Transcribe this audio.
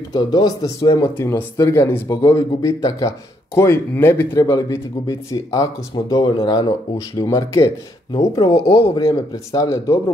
Dosta su emotivno strgani zbog ovih gubitaka koji ne bi trebali biti gubici ako smo dovoljno rano ušli u market. No upravo ovo vrijeme predstavlja dobru